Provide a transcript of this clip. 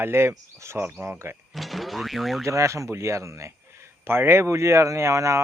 സ്വർണ്ണമൊക്കെ. ഇത് new generation പുലിയായിരുന്നേ. പഴയ പുലിയായിരുന്നേ അവൻ.